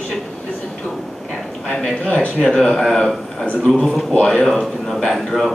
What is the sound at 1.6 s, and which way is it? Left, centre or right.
A man's voice, centre.